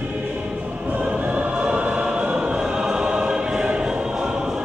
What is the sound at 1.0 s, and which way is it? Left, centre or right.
Choir, right.